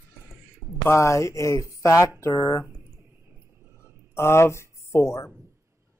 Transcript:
by a factor of 4.